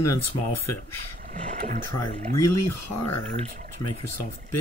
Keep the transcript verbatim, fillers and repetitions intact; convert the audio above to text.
And small fish, and try really hard to make yourself big.